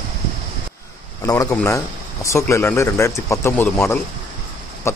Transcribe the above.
அண்ணா வணக்கம்ண்ணா. Ashok Leyland 2019 model.